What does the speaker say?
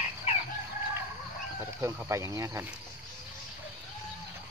เราก็จะเพิ่มเข้าไปอย่างนี้นะครับ